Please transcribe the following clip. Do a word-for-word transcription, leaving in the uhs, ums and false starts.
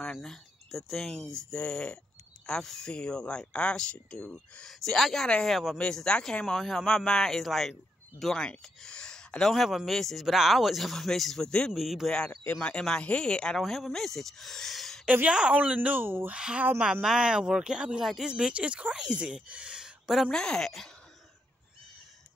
The things that I feel like I should do. See, I gotta have a message. I came on here, my mind is like blank. I don't have a message, but I always have a message within me. But I, in my in my head, I don't have a message. If y'all only knew how my mind works, y'all be like, this bitch is crazy. But I'm not.